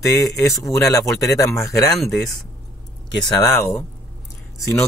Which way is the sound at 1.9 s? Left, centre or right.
Centre.